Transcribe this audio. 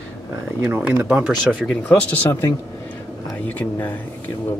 You know, in the bumper, so if you're getting close to something, you can it will